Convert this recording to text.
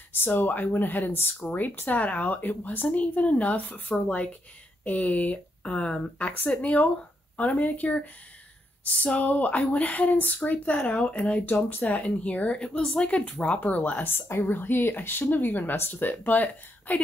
So I went ahead and scraped that out. It wasn't even enough for like a accent nail on a manicure. So I went ahead and scraped that out and I dumped that in here. It was like a drop or less. I shouldn't have even messed with it, but I did.